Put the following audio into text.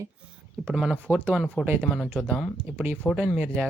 ఇప్పుడు మనం fourth one photo అయితే మనం చూద్దాం. ఇప్పుడు ఈ ఫోటోని మీరు.